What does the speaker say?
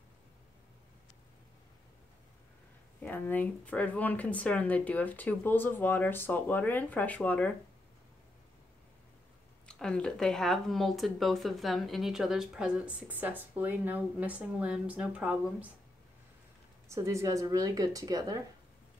Yeah, and they, for everyone concerned, they do have two bowls of water, salt water and fresh water. And they have molted both of them in each other's presence successfully. No missing limbs, no problems. So these guys are really good together.